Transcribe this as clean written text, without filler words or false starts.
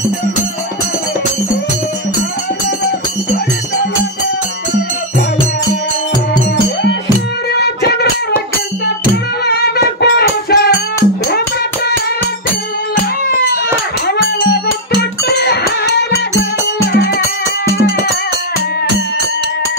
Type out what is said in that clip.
ಸೂರ್ಯ ಚಂದ್ರಕ್ಕಿಂತ.